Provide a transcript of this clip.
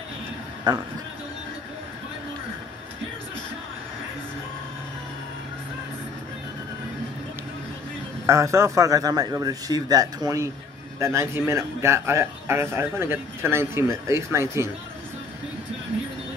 So far, guys, I might be able to achieve that 19 minute gap. I guess I'm gonna get to 19 minutes, at least 19.